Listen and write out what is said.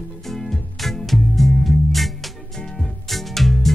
(no speech)